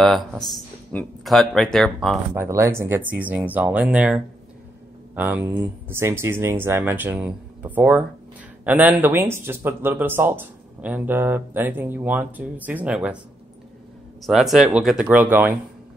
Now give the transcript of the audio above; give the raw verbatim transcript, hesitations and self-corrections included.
Uh, cut right there um, by the legs and get seasonings all in there. Um, the same seasonings that I mentioned before. And then the wings, just put a little bit of salt and uh, anything you want to season it with. So that's it. We'll get the grill going.